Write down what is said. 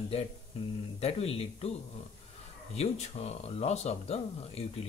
That will lead to huge loss of the utility.